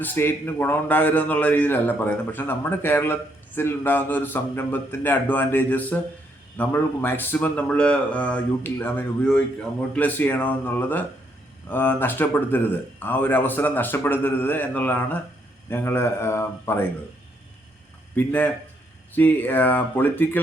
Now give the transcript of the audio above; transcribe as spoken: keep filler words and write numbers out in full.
സ്റ്റേറ്റിന് ഗുണമുണ്ടാകരുതെന്നുള്ള രീതിയിലല്ല പറയുന്നത്. പക്ഷെ നമ്മുടെ കേരളത്തിൽ ഉണ്ടാകുന്ന ഒരു സംരംഭത്തിന്റെ അഡ്വാൻറ്റേജസ് നമ്മൾ മാക്സിമം നമ്മൾ യൂട്ടിൽ I mean ഉപയോഗിക്കുക, യൂട്ടിലൈസ് ചെയ്യണമെന്നുള്ളത് ആ, നഷ്ടപ്പെടുത്തരുത്, ആ ഒരു അവസരം നഷ്ടപ്പെടുത്തരുത് എന്നുള്ളതാണ് ഞങ്ങൾ പറയുന്നത്. പിന്നെ സി, പൊളിറ്റിക്കൽ.